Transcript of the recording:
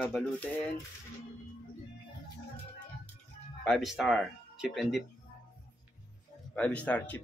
Balutin. 5 star chip and dip. 5 star chip.